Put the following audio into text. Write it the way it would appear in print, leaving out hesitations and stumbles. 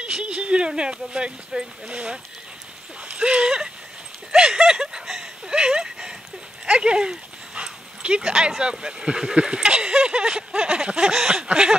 You don't have the leg strength anymore. Okay. Keep the eyes open.